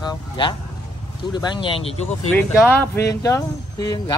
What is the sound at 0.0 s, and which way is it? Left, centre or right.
Vehicle, centre.